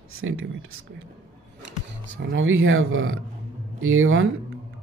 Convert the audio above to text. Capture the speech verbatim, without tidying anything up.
Centimeter square. So now we have uh, A one.